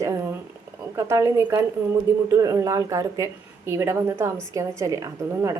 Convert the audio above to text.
തള്ളി നീക്കാൻ ബുദ്ധിമുട്ടുള്ള ആൾക്കാരൊക്കെ ഇവിടെ വന്ന് താമസിക്കുകയെന്ന് വെച്ചാൽ അതൊന്നും.